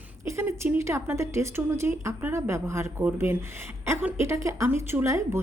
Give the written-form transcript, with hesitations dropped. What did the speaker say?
এখানে চিনিটা আপনাদের টেস্ট অনুযায়ী আপনারা ব্যবহার করবেন। এখন এটাকে আমি চুলায়।